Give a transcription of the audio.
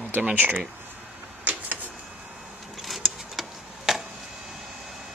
Demonstrate.